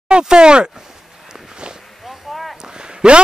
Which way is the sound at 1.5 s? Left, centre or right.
Right.